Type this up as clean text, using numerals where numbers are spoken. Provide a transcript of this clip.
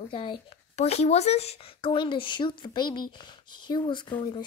Guy. But he wasn't going to shoot the baby. He was going to